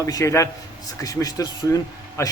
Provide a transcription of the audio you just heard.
Bir şeyler sıkışmıştır. Suyun